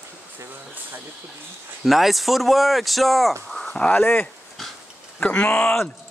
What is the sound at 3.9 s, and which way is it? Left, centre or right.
Speech, left.